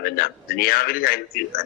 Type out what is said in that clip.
പിന്നെ ദുനിയാവിൽ ഞങ്ങൾക്ക്.